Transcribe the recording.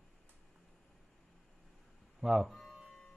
Wow.